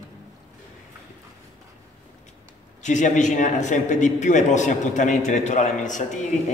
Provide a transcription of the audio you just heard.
Ci si avvicina sempre di più ai prossimi appuntamenti elettorali amministrativi.